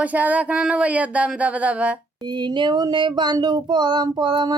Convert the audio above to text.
షాదాకనన్నా పోయేద్దాం దబ దబ. ఈయనే ఉన్నాయి బండ్లు, పోదాం పోదాం.